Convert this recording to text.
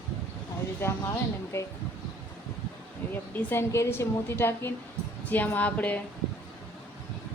આવી રીતે આમ આવે ને એમ કંઈક એવી ડિઝાઇન કરી છે મોતી ટાંકીને, જે આમાં આપણે.